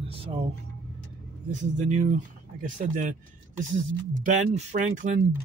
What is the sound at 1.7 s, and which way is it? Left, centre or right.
Speech, right.